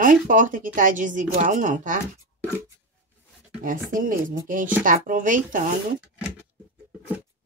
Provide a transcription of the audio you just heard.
Não importa que tá desigual, não, tá? É assim mesmo, que a gente tá aproveitando.